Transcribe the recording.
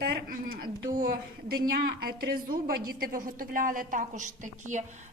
До Дня Тризуба діти виготовляли також такі.